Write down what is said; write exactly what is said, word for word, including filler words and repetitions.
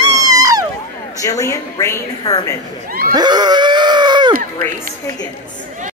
Jillian Rain Herman. Grace Higgins.